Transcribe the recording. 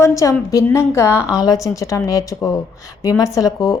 కొంచెం భిన్నంగా ఆలోచించటం నేర్చుకో. విమర్శలకు.